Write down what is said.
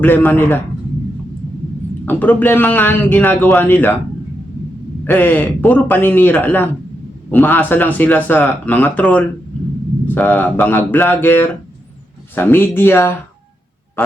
Problema nila? Ang problema nga ang ginagawa nila, eh, puro paninira lang. Umaasa lang sila sa mga troll, sa bangag vlogger, sa media.